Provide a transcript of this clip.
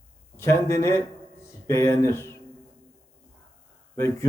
Kendini beğenir ve.